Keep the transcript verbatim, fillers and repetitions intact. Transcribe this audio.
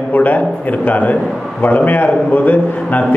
கூட இருக்காரு. வளமையாக இருக்கும்போது நான்.